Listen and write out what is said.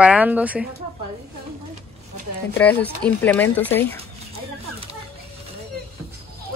Parándose. Trae sus implementos ella.